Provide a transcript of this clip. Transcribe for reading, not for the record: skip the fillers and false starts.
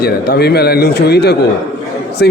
တယ်ဒါပေမဲ့လည်းလုံခြုံရေးအတွက်ကိုစိတ်။